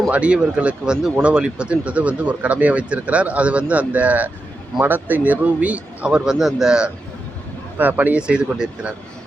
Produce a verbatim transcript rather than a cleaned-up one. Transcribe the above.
அடியவர்களுக்கு வந்து உணவளிப்பதுன்றது வந்து ஒரு கடமையாக வைத்திருக்கிறார். அது வந்து அந்த மடத்தை நிறுவி அவர் வந்து அந்த ப- பணியை செய்து கொண்டிருக்கிறார்.